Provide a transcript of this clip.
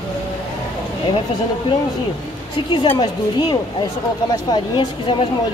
Aí vai fazendo o pirãozinho. Se quiser mais durinho, aí é só colocar mais farinha. Se quiser mais molinho,